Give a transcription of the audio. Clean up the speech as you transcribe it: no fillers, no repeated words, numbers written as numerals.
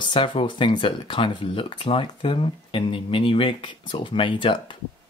Several things that kind of looked like them in the Minirig sort of made up